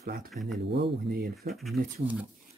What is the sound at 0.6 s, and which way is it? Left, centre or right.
Speech, right.